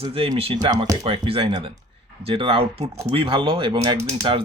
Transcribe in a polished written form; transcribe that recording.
যে এই মেশিনটা আমাকে কয়েক পিস আইনা দেন, যেটার আউটপুট খুবই ভালো এবং একদিন চার্জ।